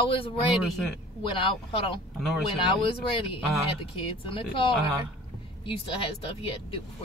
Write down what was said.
I was ready when I hold on. When I was ready and had the kids in the car, you still had stuff you had to do before.